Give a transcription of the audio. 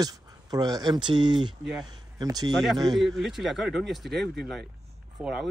For a MT. Yeah. MT. So I literally, I got it done yesterday within like 4 hours.